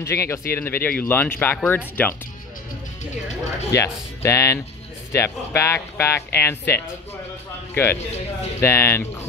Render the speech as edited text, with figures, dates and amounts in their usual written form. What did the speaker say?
Lunging it, you'll see it in the video. You lunge backwards, don't. Yes, then step back, back, and sit. Good. Then